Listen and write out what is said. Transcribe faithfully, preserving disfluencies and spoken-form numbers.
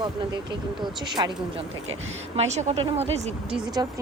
আপনাদেরকে কিন্তু হচ্ছে শাড়ি গুঞ্জন থেকে। মাইশা কটনের মধ্যে ডিজিটাল।